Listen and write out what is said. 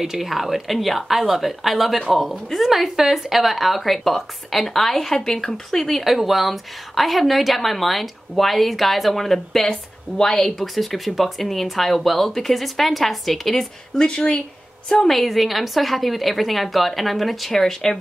G. Howard. And yeah, I love it. I love it all. This is my first ever Owlcrate box, and I have been completely overwhelmed. I have no doubt in my mind why these guys are one of the best YA book subscription box in the entire world, because it's fantastic. It is literally so amazing. I'm so happy with everything I've got, and I'm gonna cherish